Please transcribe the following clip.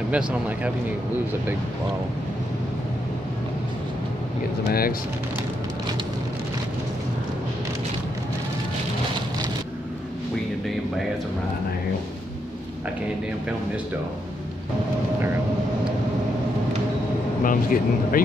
Missing, I'm like, how can you lose a big bottle? Getting some eggs. We in the damn bathroom right now. I can't damn film this though. All right. Mom's getting, are you